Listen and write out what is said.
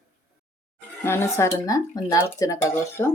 ನಾನು ಸಾರನ್ನು ಒಂದು 4 ಜನಕ್ಕಾಗುವಷ್ಟು.